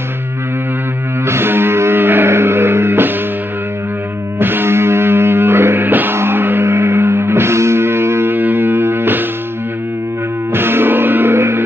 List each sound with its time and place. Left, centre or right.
1.2 s music: right
4.4 s music: right
10.5 s music: right